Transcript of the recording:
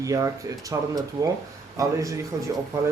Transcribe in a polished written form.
Jak czarne tło, ale jeżeli chodzi o paletę,